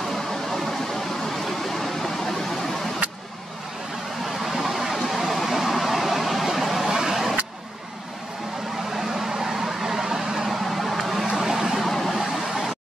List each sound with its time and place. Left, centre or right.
0.1 s vehicle: centre
4.4 s vehicle: centre
6.9 s vehicle: centre
8.9 s vehicle: centre
11.3 s vehicle: centre
11.8 s vehicle: centre
12.2 s a sound: centre